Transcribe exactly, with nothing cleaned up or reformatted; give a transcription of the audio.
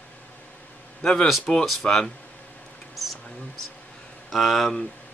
Never been a sports fan. Silence. Um.